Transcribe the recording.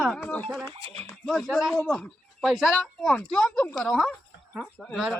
પૈસા લા. બસ બસ, બસ. પૈસા લા. ઓમથી ઓમ તુમ કરો. હા હા.